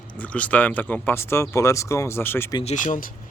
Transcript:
Wykorzystałem taką pastę polerską za 6,50.